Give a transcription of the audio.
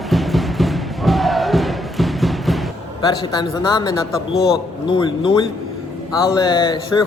Перший тайм за нами, на табло 0-0. Але що я